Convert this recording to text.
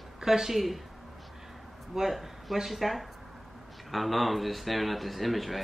Cause she, what she said? I don't know, I'm just staring at this image right